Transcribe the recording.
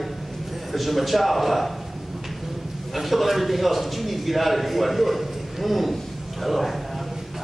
Because you're my child, right? I'm killing everything else, but you need to get out of here before I do it. Hello.